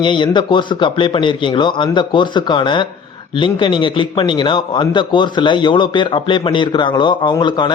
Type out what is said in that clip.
நீங்கள் எந்த கோர்ஸுக்கு அப்ளை பண்ணியிருக்கீங்களோ அந்த கோர்ஸுக்கான லிங்கை நீங்கள் கிளிக் பண்ணீங்கன்னா அந்த கோர்ஸில் எவ்வளோ பேர் அப்ளை பண்ணியிருக்கிறாங்களோ அவங்களுக்கான